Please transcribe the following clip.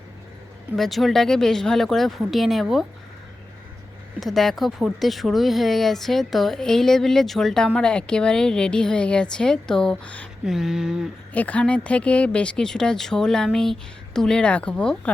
এবার ঝোলটাকে বেশ ভালো করে ফুটিয়ে নেব। তো দেখো ফুটতে শুরুই হয়ে গেছে। তো এই লেভেলের ঝোলটা আমার একেবারেই রেডি হয়ে গেছে। তো এখানে থেকে বেশ কিছুটা ঝোল আমি তুলে রাখবো।